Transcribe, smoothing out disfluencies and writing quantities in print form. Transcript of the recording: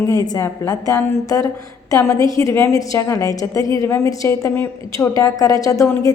घ्यायचा आहे आपला. त्यानंतर त्यामध्ये हिरव्या मिरच्या घालायच्या. तर हिरव्या मिरच्या इथं मी छोट्या आकाराच्या 2 घेतल्या.